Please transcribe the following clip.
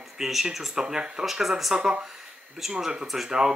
W 50 stopniach, troszkę za wysoko. Być może to coś dało.